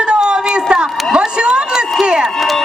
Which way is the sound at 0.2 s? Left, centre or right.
Centre.